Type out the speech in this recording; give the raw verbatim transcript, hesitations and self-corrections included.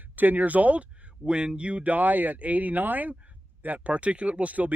ten years old. When you die at eighty-nine, that particulate will still be.